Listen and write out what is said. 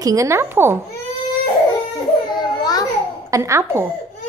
An apple. An apple.